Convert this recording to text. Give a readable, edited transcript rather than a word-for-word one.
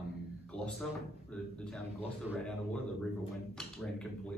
Gloucester, the town of Gloucester ran out of water. The river ran completely.